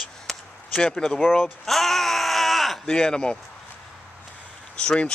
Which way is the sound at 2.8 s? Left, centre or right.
Centre.